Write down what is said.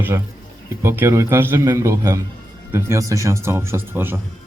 I pokieruj każdym mym ruchem, gdy wzniosę się z Tobą przestworza.